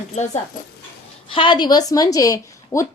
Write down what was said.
म्हटलं जातं. हा दिवस म्हणजे.